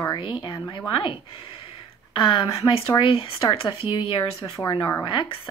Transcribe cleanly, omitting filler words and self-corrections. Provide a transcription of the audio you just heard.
Story and my why. My story starts a few years before Norwex.